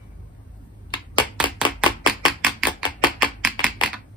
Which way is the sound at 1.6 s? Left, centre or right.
Centre.